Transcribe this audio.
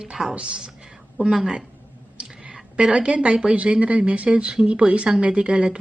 House. Umangat. Pero again, tayo po ay general message, hindi po isang medical advice.